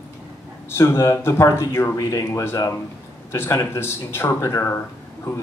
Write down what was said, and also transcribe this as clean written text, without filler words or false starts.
So the part that you were reading was there's kind of this interpreter who